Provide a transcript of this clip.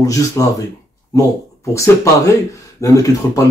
Juste laver, non, pour séparer، لأن كيدخل par.